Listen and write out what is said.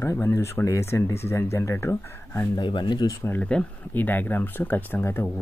ఇవన్నీ చూసుకోండి, AC and DC generator and ఇవన్నీ చూసుకున్నట్లయితే ఈ డయాగ్రామ్స్ ఖచ్చితంగా అయితే.